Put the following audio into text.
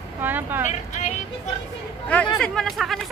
Ano pa? Send mo na sa akin.